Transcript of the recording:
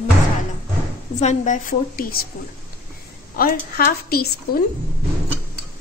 Masala 1/4 teaspoon और half tea spoon.